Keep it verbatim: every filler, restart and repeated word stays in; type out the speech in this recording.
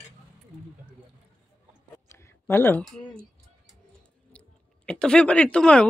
ভালো, এত ফেভারিট তোমার।